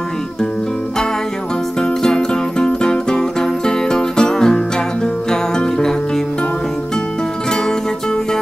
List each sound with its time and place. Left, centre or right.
1.8 s music: centre